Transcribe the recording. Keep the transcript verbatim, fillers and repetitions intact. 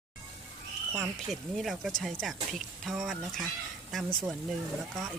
ความเผ็ดนี่เราก็ใช้จากพริกทอดนะคะตำส่วนหนึ่งแล้วก็อีก